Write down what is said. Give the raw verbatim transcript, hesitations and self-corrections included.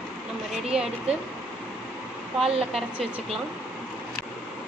நம்ம ரெடியாக எடுத்து பாலில் கரைச்சி வச்சுக்கலாம்.